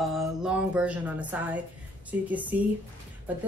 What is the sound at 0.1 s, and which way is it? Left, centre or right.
A woman's voice, centre.